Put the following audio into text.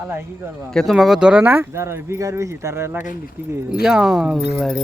কে তোমাকে ধরে না? যারা বিঘার বেশি তারা লাগাই ঠিক। ইয়া আল্লাহ রে।